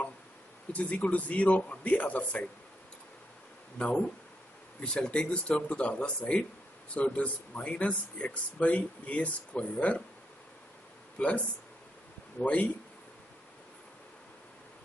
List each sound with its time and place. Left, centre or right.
0.7 s speech: left
3.7 s speech: centre
11.1 s speech: centre